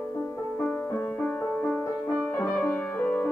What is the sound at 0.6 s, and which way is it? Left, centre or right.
Music, centre.